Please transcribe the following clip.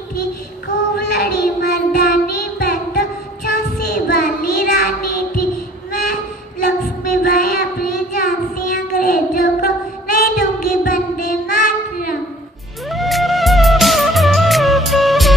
थी, खूब लड़ी मर्दानी, मैं तो झांसी वाली रानी थी। मैं लक्ष्मीबाई अपनी झांसी अंग्रेजों को नहीं दूंगी। वंदे मातरम।